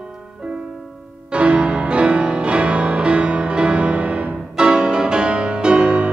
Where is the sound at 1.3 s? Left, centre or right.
Right.